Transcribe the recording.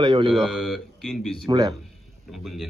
Yow li nga wax. Queen Biz ci mu leer. Dama bëgg ngeen.